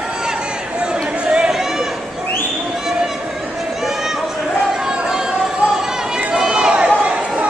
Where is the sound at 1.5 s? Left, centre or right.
Centre.